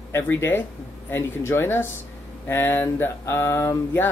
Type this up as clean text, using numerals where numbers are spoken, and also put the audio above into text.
every day, and you can join us. And yeah,